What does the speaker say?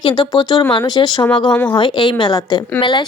কিন্তু প্রচুর মানুষের সমাগম হয় এই মেলাতে। মেলায়।